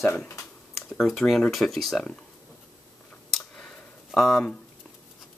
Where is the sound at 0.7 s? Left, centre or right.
Centre.